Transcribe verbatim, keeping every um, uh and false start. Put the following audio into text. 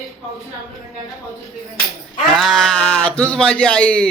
पावशेर आम्रखंड आणा, पावशेर श्रीखंड आणा. हा, तूच माझी आई.